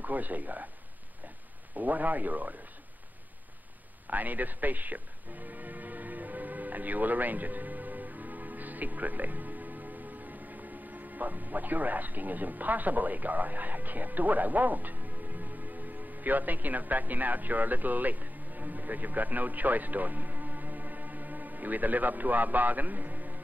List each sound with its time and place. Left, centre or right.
0.0 s a man's voice: right
1.8 s a man's voice: right
4.1 s music: right